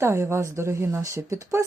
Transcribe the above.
Вітаю вас, дорогі наші підписники.